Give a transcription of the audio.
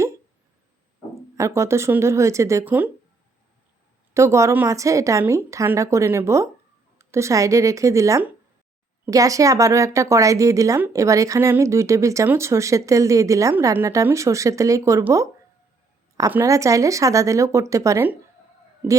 আর কত সুন্দর হয়েছে দেখুন। তো গরম আছে, এটা আমি ঠান্ডা করে নেব। তো সাইডে রেখে দিলাম। গ্যাসে আবারও একটা কড়াই দিয়ে দিলাম। এবার এখানে আমি 2 টেবিল চামচ সর্ষের তেল দিয়ে দিলাম। রান্নাটা আমি সর্ষের তেলেই করব, আপনারা চাইলে সাদা তেলেও করতে পারেন। দিয়ে